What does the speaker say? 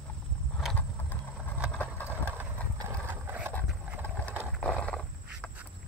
(no speech)